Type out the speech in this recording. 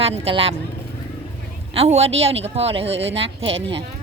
พันกะหล่ำ เอาหัวเดียวนี่ก็พอเลยเฮ้ย เอ้ย หนักแท้นี่ฮะ